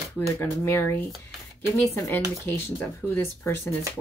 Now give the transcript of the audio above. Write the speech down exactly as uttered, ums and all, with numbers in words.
who they're gonna marry. Give me some indications of who this person is